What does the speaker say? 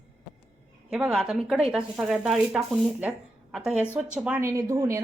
हे बघा, आता मी कढईत अशा सगळ्या डाळी टाकून घेतल्यात. आता ह्या स्वच्छ पाण्याने धुवून आहे.